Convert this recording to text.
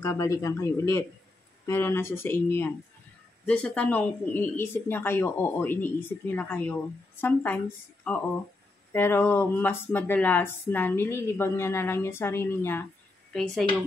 Magkabalikan kayo ulit. Pero nasa sa inyo yan. Doon sa tanong kung iniisip niya kayo, oo, iniisip nila kayo. Sometimes, oo. Pero mas madalas na nililibang niya na lang yung sarili niya kaysa yung